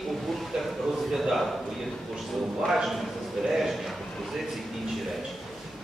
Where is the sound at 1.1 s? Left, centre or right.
Centre.